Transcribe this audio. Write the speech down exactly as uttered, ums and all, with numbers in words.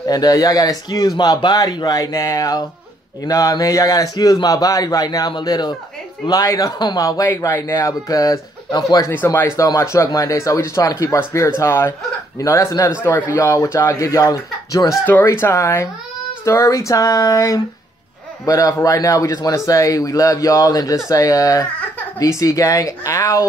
And uh, y'all gotta excuse my body right now. You know what I mean? Y'all gotta excuse my body right now. I'm a little light on my weight right now because unfortunately somebody stole my truck Monday. So we just trying to keep our spirits high. You know, that's another story for y'all, which I'll give y'all during story time. Story time. But uh, for right now, we just wanna say we love y'all and just say uh, D C gang out.